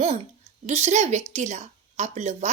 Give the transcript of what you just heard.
दुसऱ्या व्यक्तीला आपलं.